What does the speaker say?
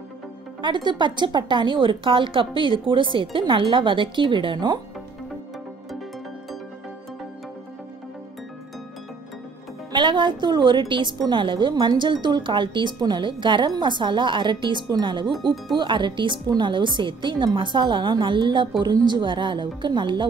அடுத்து பச்சை பட்டாணி ஒரு 1/4 கப்பு இது கூட சேர்த்து நல்லா வதக்கி விடணும். மிளகாய்த்தூள் 1 டீஸ்பூன் அளவு, மஞ்சள் தூள் 1/4 டீஸ்பூன் அளவு, கரம் மசாலா 1/2 டீஸ்பூன் அளவு, உப்பு 1/2 டீஸ்பூன் அளவு சேர்த்து இந்த மசாலாலாம் நல்லா பொரிஞ்சு வர அளவுக்கு நல்லா